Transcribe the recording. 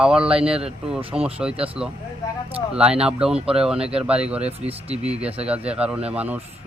পাওয়ার লাইনের একটু সমস্যা হইতেছিল, line up down করে অনেকের বাড়ি ঘরে ফ্রিজ টিভি গেছে গা, যে কারণে মানুষ।